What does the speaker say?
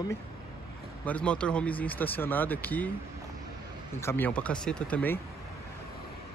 Vários motorhomezinhos estacionados aqui. Tem caminhão pra caceta também.